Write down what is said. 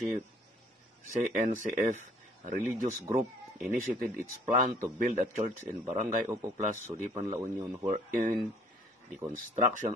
CNCF religious group initiated its plan to build a church in Barangay Opoplas, Sudipen, La Union, wherein the construction